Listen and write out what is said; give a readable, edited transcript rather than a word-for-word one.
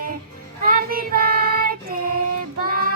Happy birthday.